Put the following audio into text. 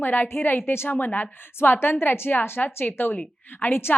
मराठी रयतेच्या मनात स्वातंत्र्याची आशा चेतवली आणि.